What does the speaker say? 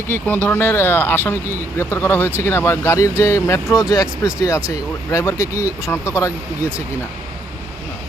কি কোনো ধরনের আসামি কি গ্রেপ্তার করা হয়েছে কিনা, বা গাড়ির যে মেট্রো যে এক্সপ্রেসটি আছে ড্রাইভারকে কি শনাক্ত করা গিয়েছে কিনা? না।